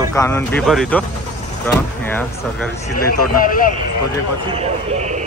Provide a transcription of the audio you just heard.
कानुन विपरीत हो र यहाँ सरकारी सिलले तोड्न खोजेपछि।